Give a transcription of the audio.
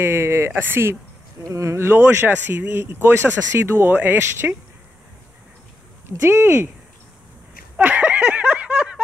Assim, lojas e coisas assim do Oeste. Di!